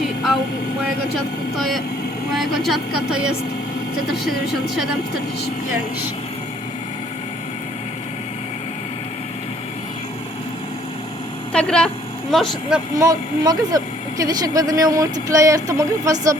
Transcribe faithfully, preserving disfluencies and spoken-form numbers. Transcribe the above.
A u mojego dziadku to je, mojego dziadka to jest Z R siedemdziesiąt siedem czterdzieści pięć. Ta gra, moż, no, mo, mogę za, kiedyś jak będę miał multiplayer, to mogę was.